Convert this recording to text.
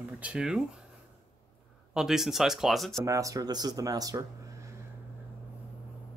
Number two. All decent sized closets. The master, this is the master.